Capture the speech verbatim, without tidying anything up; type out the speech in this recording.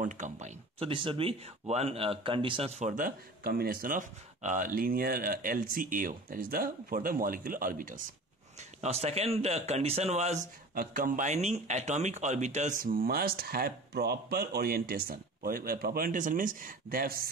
Combine. So this will be one uh, conditions for the combination of uh, linear uh, L C A O, that is the for the molecular orbitals. Now second uh, condition was uh, combining atomic orbitals must have proper orientation. Uh, proper orientation means they have